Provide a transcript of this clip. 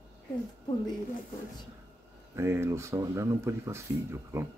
Per pulire la doccia. Lo so, danno un po' di fastidio però.